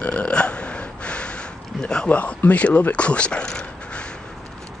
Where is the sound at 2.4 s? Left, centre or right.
Left.